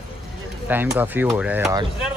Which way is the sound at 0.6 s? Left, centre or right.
Centre.